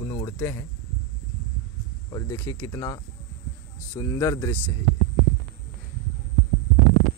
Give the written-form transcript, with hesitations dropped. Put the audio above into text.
उड़ते हैं और देखिए कितना सुंदर दृश्य है ये।